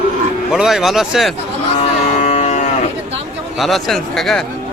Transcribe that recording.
বড় ভাই ভালো আছেন? ভালো আছেন কাকা?